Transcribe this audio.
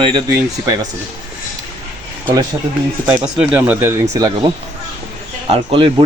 এটা 2 ইঞ্চি পাইপ আছে, কলের সাথে 2 ইঞ্চি পাইপ আসলে এটা আমরা 1.5 ইঞ্চি লাগাবো। আর কলের।